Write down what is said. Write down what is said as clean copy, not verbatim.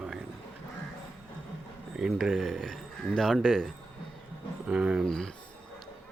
இன்று இந்த ஆண்டு.